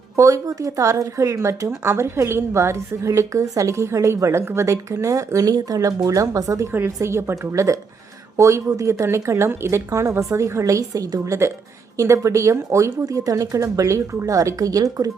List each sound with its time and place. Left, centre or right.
0.2 s speech: right
6.7 s speech: right